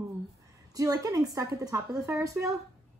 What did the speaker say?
Do you like getting stuck at the top of the Ferris wheel?